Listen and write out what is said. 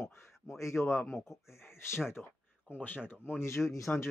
もう営業はもうしないと。今後しないと。もう20、2、30